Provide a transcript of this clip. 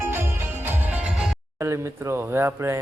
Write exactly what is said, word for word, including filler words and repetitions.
મિત્રો, હવે આપણે.